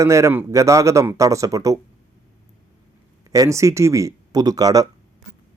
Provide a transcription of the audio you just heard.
നേരം ഗതാഗതം തടസ്സപ്പെട്ടു. NCTV Puthukkad.